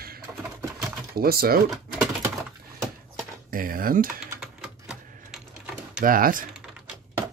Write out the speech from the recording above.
Pull this out, and that.